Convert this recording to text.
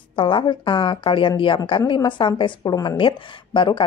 Setelah kalian diamkan 5-10 menit, baru